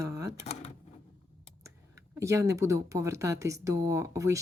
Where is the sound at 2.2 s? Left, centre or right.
Centre.